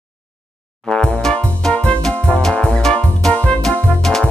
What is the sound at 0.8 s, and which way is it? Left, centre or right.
Music, centre.